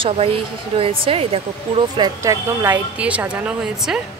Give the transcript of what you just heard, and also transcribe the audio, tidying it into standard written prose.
সবাই রয়েছে। এই দেখো পুরো ফ্ল্যাটটা একদম লাইট দিয়ে সাজানো হয়েছে।